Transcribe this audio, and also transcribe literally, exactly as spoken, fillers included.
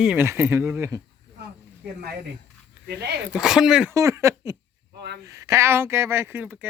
ไม่ได้ไม่รู้เรื่อง อ้าวเปลี่ยนใหม่ดิ เปลี่ยนแล้ว คนไม่รู้เรื่อง เมื่อวาน ใครเอาของแกไปคืนไปแก